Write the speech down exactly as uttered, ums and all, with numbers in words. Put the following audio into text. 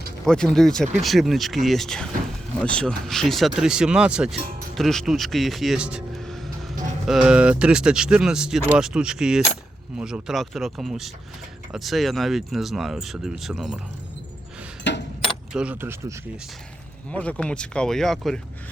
Потім, дивіться, підшипнички є. Ось о, шістдесят три сімнадцять, три штучки їх є. Е, триста чотирнадцять два штучки є. Може, в трактора комусь. А це я навіть не знаю. Ось, дивіться, номер. Теж три штучки є. Може, кому цікаво, якорь.